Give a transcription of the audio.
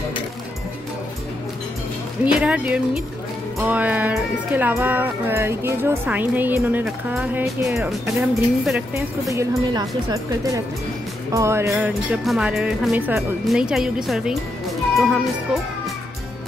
ये रहा dear meet. और इसके अलावा ये जो साइन है ये इन्होंने रखा है कि अगर हम ग्रीन पे रखते हैं इसको तो ये हमें ला के सर्व करते रहते हैं, और जब हमें नहीं चाहिए होगी सर्विंग तो हम इसको।